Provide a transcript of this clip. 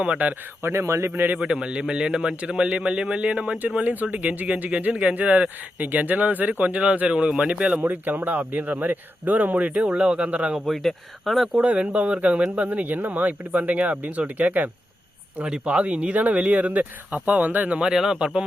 மாட்டார். உடனே மல்லி பின்னாடியே போயிட்டு மல்லி மல்லி என்ன மன்னிச்சிரு, மல்லி மல்லி மல்லி என்ன மன்னிச்சிரு மல்லின்னு சொல்லிட்டு கெஞ்சி கெஞ்சி கெஞ்சின்னு கெஞ்சுறாரு. நீ கெஞ்சினாலும் சரி கொஞ்ச நாளும் சரி உனக்கு மன்னிப்பே இல்லை, மூடிட்டு கிளம்புடா அப்படின்ற மாதிரி டோரை மூடிட்டு உள்ளே உக்காந்துடுறாங்க போயிட்டு. ஆனால் கூட வெண்பாவும் இருக்காங்க. வெண்பா வந்து நீ என்னம்மா இப்படி பண்ணுறீங்க அப்படின்னு சொல்லிட்டு கேட்க, அடி பாவி நீ தானே வெளியே இருந்து அப்பா வந்தால் இந்த மாதிரியெல்லாம் பர்ஃபார்மன்ஸ்.